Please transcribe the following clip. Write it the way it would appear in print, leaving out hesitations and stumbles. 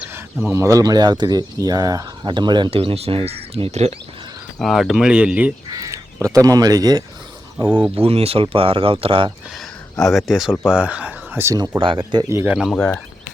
ನಮಗೆ ಮೊದಲ ಮಳೆ ಆಗ್ತಿದೆ, ಈ ಅಡ್ಡಮಳೆ ಅಂತೀವಿ ಸ್ನೇಹಿತರೆ. ಆ ಅಡ್ಡಮಳೆಯಲ್ಲಿ ಪ್ರಥಮ ಮಳೆಗೆ ಅವು ಭೂಮಿ ಸ್ವಲ್ಪ ಅರಗಾವ್ ಥರ ಆಗತ್ತೆ, ಸ್ವಲ್ಪ ಹಸಿನೂ ಕೂಡ ಆಗುತ್ತೆ. ಈಗ ನಮ್ಗೆ.